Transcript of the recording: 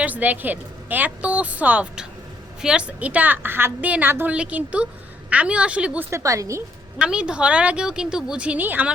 দেখেন এত soft fierce, এটা হাত দিয়ে না ধরলে কিন্তু আমিও আসলে বুঝতে পারিনি, আমি ধরার আগেও কিন্তু বুঝিনি। আমার।